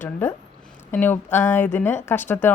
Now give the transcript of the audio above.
ഇനി ഇതിന് കഷ്ണത്തെ.